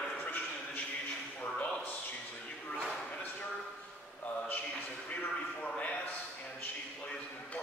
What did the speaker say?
Of Christian Initiation for Adults. She's a Eucharistic minister. She's a greeter before Mass, and she plays an important